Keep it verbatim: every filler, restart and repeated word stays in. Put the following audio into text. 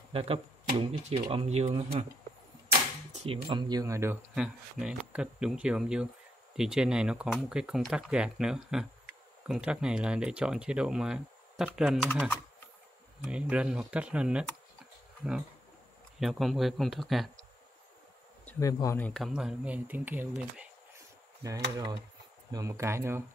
Ta cấp đúng cái chiều âm dương ha, chiều âm dương là được ha. Đấy, cấp đúng chiều âm dương. Thì trên này nó có một cái công tắc gạt nữa ha. Công tắc này là để chọn chế độ mà tắt run đó ha. Đấy, run hoặc tắt run đó. Đó. Thì nó có một cái công tắc gạt. Cho cái bò này cắm vào nó nghe tiếng kêu lên. Đấy rồi, rồi một cái nữa.